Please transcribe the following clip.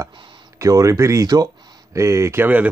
che ho reperito e che aveva